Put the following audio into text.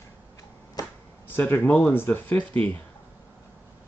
Cedric Mullins to 50.